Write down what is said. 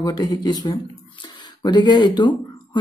আগতে শিকিছোৱে। গতিকে এইটো।